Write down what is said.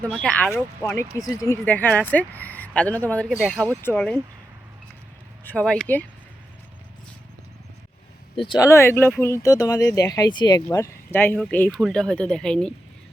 তোমাকে আরও অনেক কিছু জিনিস দেখার আছে, তার জন্য তোমাদেরকে দেখাবো। চলেন সবাইকে। তো চলো, এগুলো ফুল তো তোমাদের দেখাইছি একবার, যাই হোক এই ফুলটা হয়তো দেখাইনি।